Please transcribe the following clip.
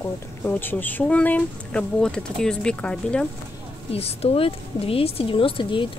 Очень шумный, работает от USB кабеля и стоит 299.